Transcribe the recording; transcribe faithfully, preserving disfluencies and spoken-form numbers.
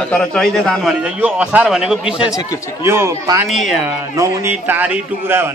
तर चैते धान भनिन्छ। यो असार भनेको विशेष यो पानी नहुने टारी टुकुरा।